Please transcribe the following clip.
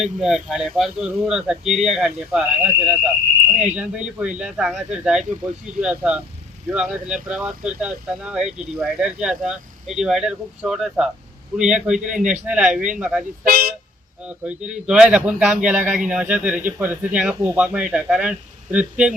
खांडेपार जो रोड आसा, केरये खांडेपार हांगासर आसा. आमी हेच्यान पयलीं पळयल्लें आसा, हांगासर जायत्यो बशी ज्यो आसा, ज्यो हांगासरले प्रवास करता आसतना हे जे डिवायडर जे आसा, हे डिवायडर खूब शॉर्ट आसा. पूण हे खंय तरी नॅशनल हायवेन म्हाका दिसता खंय तरी दोळे धांपून काम केलां काय कितें, अशा तरेची परिस्थिती हांगा पळोवपाक मेळटा, कारण प्रत्येक.